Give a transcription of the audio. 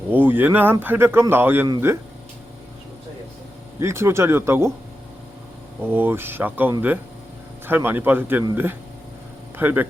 오, 얘는 한 800g 나가겠는데? 1kg짜리였다고? 어우씨, 아까운데? 살 많이 빠졌겠는데? 800.